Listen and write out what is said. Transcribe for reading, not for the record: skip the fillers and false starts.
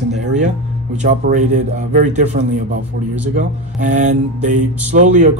In the area, which operated very differently about 40 years ago. And they slowly